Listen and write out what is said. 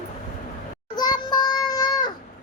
Gambar.